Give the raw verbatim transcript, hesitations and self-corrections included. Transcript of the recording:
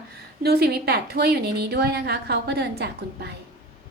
ดูสิมีแปดถ้วยอยู่ในนี้ด้วยนะคะ เขาก็เดินจากคุณไป